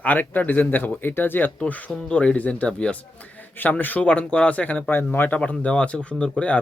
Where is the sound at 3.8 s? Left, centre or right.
Left.